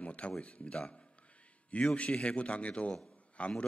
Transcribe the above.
못하고 있습니다. 이유 없이 해고당해도 아무런